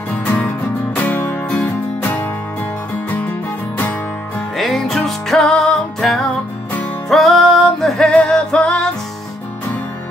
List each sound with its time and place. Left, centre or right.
0.2 s music: left
4.6 s music: centre